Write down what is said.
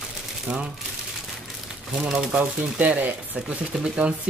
Então, vamos logo para o que interessa, que vocês também estão ansiosos.